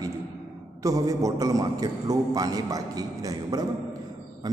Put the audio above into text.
દીધું, તો હવે બોટલમાં કેટલું પાણી બાકી રહ્યું? બરાબર.